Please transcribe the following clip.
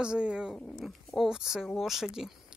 Козы, овцы, лошади.